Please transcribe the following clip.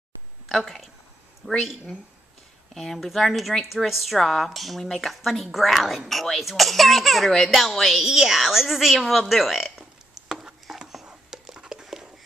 Okay, we're eating, and we've learned to drink through a straw, and we make a funny growling noise when we drink through it, don't we? Yeah, let's see if we'll do it.